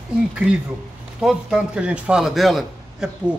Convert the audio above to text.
Incrível. Todo tanto que a gente fala dela é pouco.